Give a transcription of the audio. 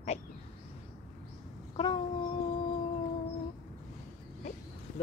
はい。コローン。はい。